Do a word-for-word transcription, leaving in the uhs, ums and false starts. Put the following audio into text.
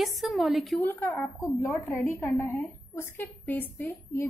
इस मॉलिक्यूल का आपको ब्लॉट रेडी करना है, उसके बेस पे ये।